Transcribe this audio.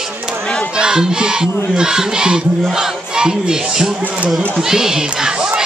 Number 6, Romeo Sancho will pick it up. He is swung down by a bunch of Trojans.